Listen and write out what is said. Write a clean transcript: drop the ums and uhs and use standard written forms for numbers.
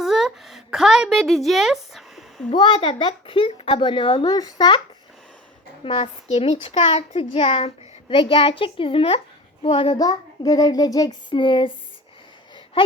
Kaybedeceğiz. Bu arada 40 abone olursak maskemi çıkartacağım. Ve gerçek yüzümü bu arada görebileceksiniz.